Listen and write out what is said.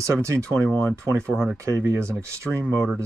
1721 2400 kV is an extreme motor.